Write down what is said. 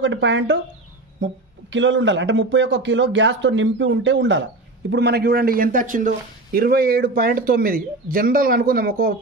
1 కిలోలు ఉండాలి, అంటే 31 కిలో గ్యాస్తో నింపి ఉంటే ఉండాలి. ఇప్పుడు మనకి చూడండి ఎంత వచ్చిందో, 27.9. జనరల్ అనుకుందాం, ఒక